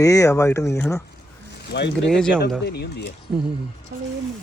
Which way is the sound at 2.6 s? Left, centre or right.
Left.